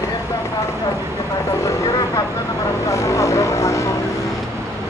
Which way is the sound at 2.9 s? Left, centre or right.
Left.